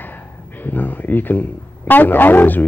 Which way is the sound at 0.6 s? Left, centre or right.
Left.